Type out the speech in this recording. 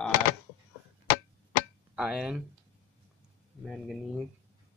Are iron, manganese.